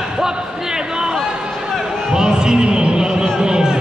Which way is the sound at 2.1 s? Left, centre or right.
Centre.